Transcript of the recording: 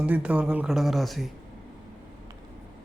சந்தித்தவர்கள் கடகராசி.